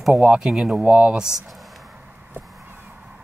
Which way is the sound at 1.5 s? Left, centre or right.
Centre.